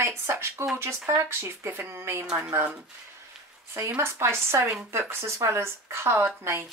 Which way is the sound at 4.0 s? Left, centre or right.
Right.